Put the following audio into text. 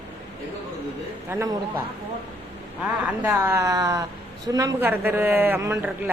கண்ணை மூடுப்பா. அந்த சுண்ணாம்புக்கார தெரு அம்மன் இருக்குல்ல.